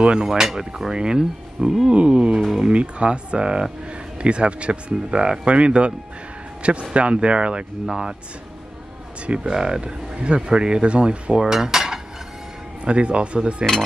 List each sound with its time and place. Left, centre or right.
0.2 s cutlery: centre
0.9 s speech: right
7.9 s speech: right
9.2 s speech: right
9.5 s cutlery: centre
9.8 s speech: right
11.4 s cutlery: centre
12.8 s speech: right